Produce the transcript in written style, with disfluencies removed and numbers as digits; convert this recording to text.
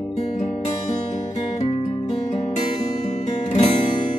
(no speech)